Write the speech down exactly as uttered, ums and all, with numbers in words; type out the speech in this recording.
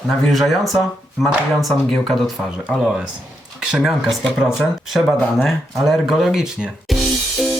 Nawilżająco, matująca mgiełka do twarzy. Aloes. Krzemionka sto procent, przebadane alergologicznie.